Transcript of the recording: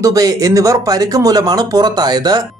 ദുബെ എന്നിവർ പരിക്ക് മൂലമാണ് പുറത്തായത്.